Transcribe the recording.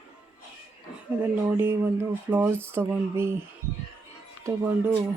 ಅದನ್ನು ನೋಡಿ ಒಂದು ಫ್ಲವರ್ಸ್ ತೊಗೊಂಡ್ವಿ. ತಗೊಂಡು.